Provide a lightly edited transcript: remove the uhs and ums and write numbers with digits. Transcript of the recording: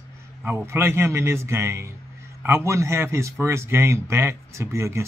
I will play him in this game. I wouldn't have his first game back to be against